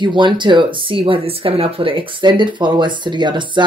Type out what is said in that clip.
You want to see what is coming up for the extended, follow us to the other side.